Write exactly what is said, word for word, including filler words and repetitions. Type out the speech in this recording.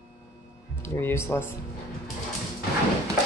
You're useless.